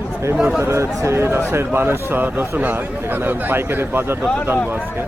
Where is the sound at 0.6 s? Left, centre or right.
Right.